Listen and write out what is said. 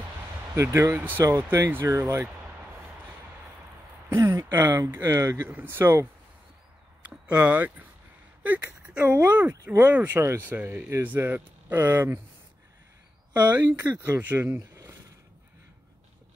They're doing so things are like, what I'm trying to say is that, in conclusion,